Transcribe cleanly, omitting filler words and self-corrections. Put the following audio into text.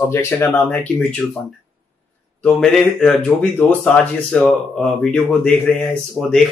Objection का नाम है कि म्यूचुअल फंड। तो मेरे जो भी दोस्त आज इस वीडियो को देख रहे हैं, इसको देख